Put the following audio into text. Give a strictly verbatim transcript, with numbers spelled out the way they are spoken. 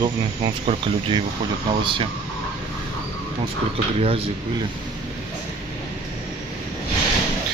Вон сколько людей выходят на лосе. Вон сколько грязи, пыли.